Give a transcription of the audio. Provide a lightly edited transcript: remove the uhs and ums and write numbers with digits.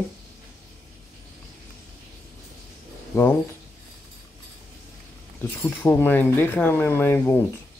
Want het is goed voor mijn lichaam en mijn wond.